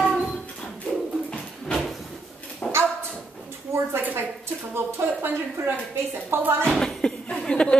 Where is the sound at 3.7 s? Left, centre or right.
Right.